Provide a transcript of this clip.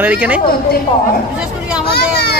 এখানে? বিশেষ করে আমাদের।